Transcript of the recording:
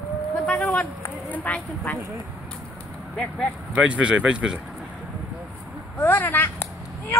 ขึ้นไปข้างบนขึ้นไปขึ้นไป Wejdź wyżej, wejdź wyżej. เออนั่นนะ